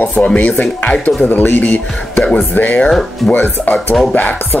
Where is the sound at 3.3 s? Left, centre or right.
Left.